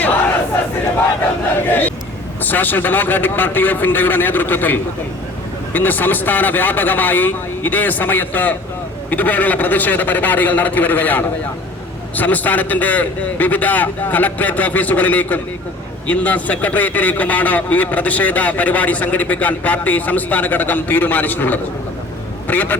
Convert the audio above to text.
Social democratic party of ഇന്ത്യയുടെ നേതൃത്വത്തിൽ ഇന്ന് സംസ്ഥാന വ്യാപകമായി ഇതേ സമയത്ത് ഇതുപോലുള്ള പ്രതിഷേധ പരിപാടികൾ നടത്തി വരികയാണ്. സംസ്ഥാനത്തിന്റെ വിവിധ കലക്ട്രേറ്റ് ഓഫീസുകളിലേക്കും ഇന്ന് സെക്രട്ടേറിയറ്റിലേക്കുമാണ് ഈ പ്രതിഷേധ പരിപാടി സംഘടിപ്പിക്കാൻ പാർട്ടി സംസ്ഥാന ഘടകം തീരുമാനിച്ചിട്ടുള്ളത്. പ്രിയപ്പെട്ട